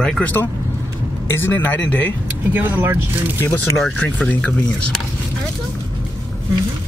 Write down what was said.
Right, Crystal? Isn't it night and day? He gave us a large drink. He gave us a large drink for the inconvenience. Mm-hmm.